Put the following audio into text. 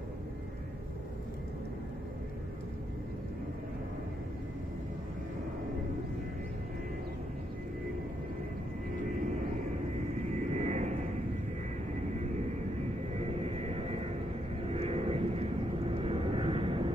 (no speech)